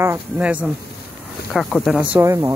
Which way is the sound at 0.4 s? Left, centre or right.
Centre.